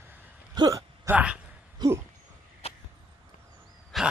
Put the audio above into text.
Huh, ha, huh. Ha.